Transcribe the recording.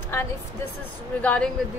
And if this is regarding with